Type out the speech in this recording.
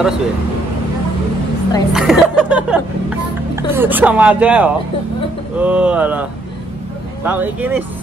Terus ya? Stres. Sama aja ya. Oh, alah. Tahu iki nih.